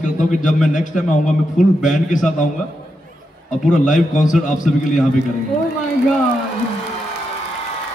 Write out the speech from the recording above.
करता हूँ कि जब मैं नेक्स्ट टाइम आऊंगा, मैं फुल बैंड के साथ आऊंगा और पूरा लाइव कॉन्सर्ट आप सभी के लिए यहाँ पे करेंगे। Oh my God.